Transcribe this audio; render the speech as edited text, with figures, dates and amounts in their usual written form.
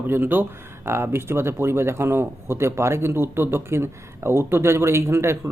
পর্যন্ত বৃষ্টিপাতের পরিমাণ এখনও হতে পারে, কিন্তু উত্তর দক্ষিণ উত্তর দিনাজপুর এইখানটা একটু।